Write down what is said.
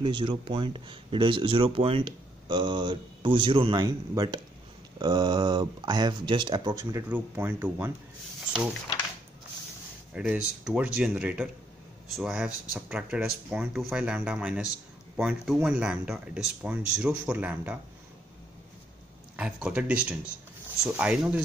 0. It is 0.209, but I have just approximated to 0.21. So it is towards generator. So I have subtracted as 0.25 lambda minus 0.21 lambda, it is 0.04 lambda. I have got the distance. So I know this.